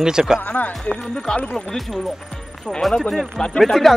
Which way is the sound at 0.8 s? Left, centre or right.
Centre.